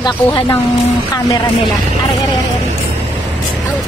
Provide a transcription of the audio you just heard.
Nakuha ng camera nila. Aray, aray, aray, aray.